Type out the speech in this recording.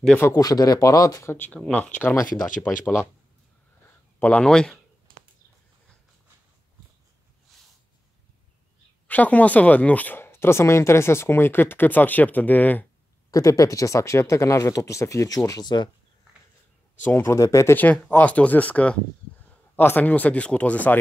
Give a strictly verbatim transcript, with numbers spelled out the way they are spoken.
De făcut și de reparat, că, na, că ar mai fi Daci pe aici, pe la, pe la noi. Și acum să văd, nu știu, trebuie să mă interesez cum e, cât, cât se acceptă de, câte petece se acceptă, că n-aș vrea totuși să fie ciur și să, să o umplu de petece. Asta eu zis că asta nici nu se discută, o zis are.